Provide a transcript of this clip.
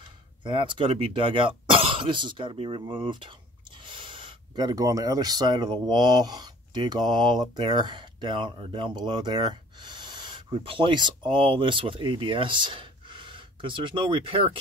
That's got to be dug out. This has got to be removed. Got to go on the other side of the wall, dig all up there, down or down below there. Replace all this with ABS because there's no repair.